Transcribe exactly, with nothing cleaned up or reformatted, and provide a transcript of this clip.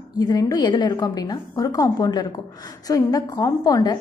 இது ரெண்டும் எதில் இருக்கும் அப்படின்னா ஒரு காம்பவுண்டில் இருக்கும். ஸோ இந்த காம்பவுண்டை.